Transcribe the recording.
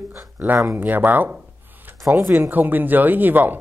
Làm nhà báo. Phóng viên Không Biên Giới hy vọng.